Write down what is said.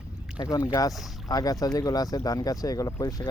এখন গাছ আগাছা যেগুলো আছে ধান গাছে এগুলো পরিষ্কার।